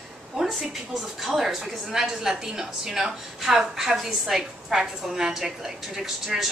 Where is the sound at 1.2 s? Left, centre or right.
Centre.